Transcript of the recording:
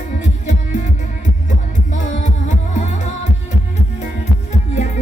นี่จน คนบ่ มี อยาก